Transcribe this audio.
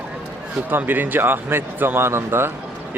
Sultan 1. Ahmet zamanında.